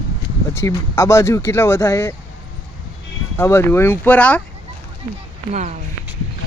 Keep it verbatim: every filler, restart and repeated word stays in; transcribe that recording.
પછી આ બાજુ કેટલા બધા છે? આ બાજુ અહીં ઉપર આવે. ના આવે.